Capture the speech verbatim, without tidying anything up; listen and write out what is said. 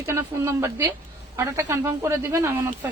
ঠিকানা, phone number দিয়ে অর্ডারটা কনফার্ম করে দিবেন। আমানত।